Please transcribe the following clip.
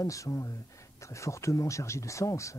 sont très fortement chargées de sens.